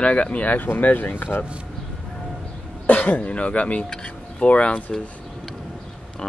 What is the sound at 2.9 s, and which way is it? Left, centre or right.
Speech, left.